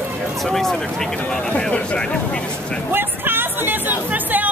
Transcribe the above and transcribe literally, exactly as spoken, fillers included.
Somebody said they're taking them out on the other side here, but we just decided. Wisconsin isn't for sale.